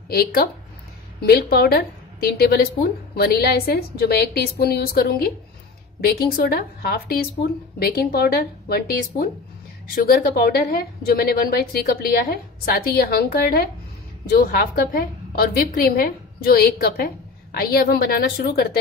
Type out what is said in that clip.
1 cup, milk powder 3 tablespoon, vanilla essence जो मैं 1 teaspoon use करूंगी, baking soda half teaspoon, baking powder 1 teaspoon, sugar का powder है जो मैंने 1/3 कप लिया है, साथ ही यह हंग कर्ड है जो हाफ कप है और व्हिप क्रीम है जो 1 कप है। आइए अब हम बनाना शुरू करते हैं।